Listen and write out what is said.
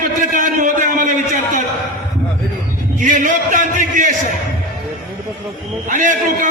पत्रकार महोदय आम्हाला विचारतात की हे लोकतांत्रिक देश आहे. अनेक लोक.